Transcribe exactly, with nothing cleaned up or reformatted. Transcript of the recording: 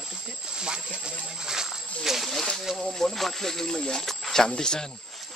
តិចទៀតបាក់ធ្លាក់ទៅមិញ នេះទៅមុនបើធ្លាក់លឺមិនយ៉ាង ចាំតិចសិន។